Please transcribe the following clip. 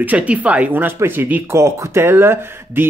Cioè ti fai una specie di cocktail di